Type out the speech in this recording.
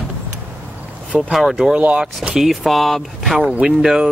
Full power door locks, key fob, power windows.